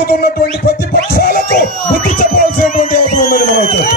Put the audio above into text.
ఉన్నటువంటి ప్రతిపక్షాలకు బుద్ధి చెప్పవలసినటువంటి అవసరం ఉందని మనం చేస్తాం.